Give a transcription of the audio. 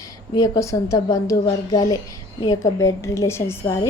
మీ యొక్క సొంత బంధు వర్గాలే, మీ యొక్క బెడ్ రిలేషన్స్ వారే.